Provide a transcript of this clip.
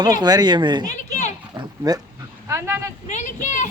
Çabuk ver yemeği. Melike. Anneanne. Melike.